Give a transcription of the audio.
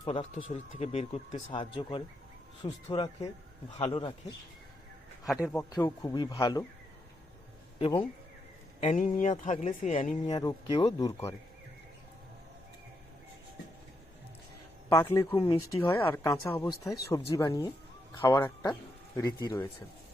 পদার্থ শরীর থেকে বের করতে সাহায্য করে, সুস্থ রাখে, ভালো রাখে, হার্টের পক্ষেও খুবই ভালো এবং অ্যানিমিয়া থাকলে সেই অ্যানিমিয়া রোগকেও দূর করে। পাকলে খুব মিষ্টি হয় আর কাঁচা অবস্থায় সবজি বানিয়ে খাওয়ার একটা রীতি রয়েছে।